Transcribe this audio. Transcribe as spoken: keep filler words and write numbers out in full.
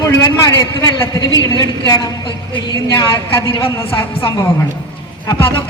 മുഴുവൻ മഴയത്ത് വെള്ളത്തിൽ വീണ് കിടക്കുകയാണ് ഈ ഞാ കതിര് വന്ന സ- സംഭവങ്ങൾ. അപ്പൊ അതൊക്കെ.